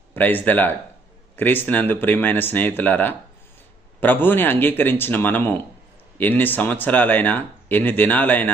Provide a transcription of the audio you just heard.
Praise the Lord. క్రీస్తునందు ప్రియమైన స్నేహితులారా, ప్రభువుని అంగీకరించిన మనము ఎన్ని సంవత్సరాలైనా ఎన్ని దినాలైనా.